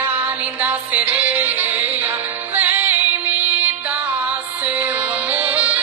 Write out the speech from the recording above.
Linda sereia, vem me dar seu amor.